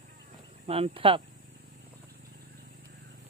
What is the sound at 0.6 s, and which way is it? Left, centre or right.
Speech, right.